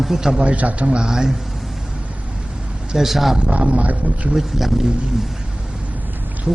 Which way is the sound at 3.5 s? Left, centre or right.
Right.